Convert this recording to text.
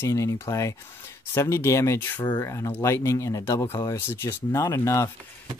Seen any play. 70 damage for a lightning and a double color is just not enough.